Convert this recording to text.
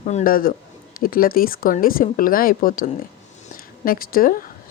ఉండదు. ఇట్లా తీసుకోండి, సింపుల్గా అయిపోతుంది. నెక్స్ట్.